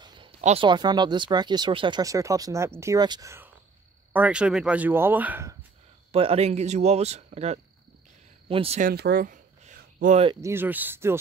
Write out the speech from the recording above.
Also, I found out this Brachiosaurus, that Triceratops, and that T-Rex are actually made by Zooawa, but I didn't get Zooawas. I got Winsand Pro, but these are still